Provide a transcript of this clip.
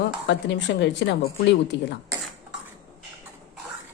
10 நிமிஷம் கழித்து நம்ம புளி ஊற்றிக்கலாம்.